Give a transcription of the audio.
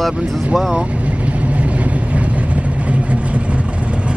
11s as well.